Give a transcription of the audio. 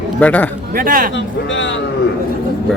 বেটা। বেটা।